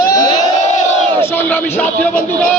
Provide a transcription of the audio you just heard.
সংগ্রামী সাথী বন্ধুগণ।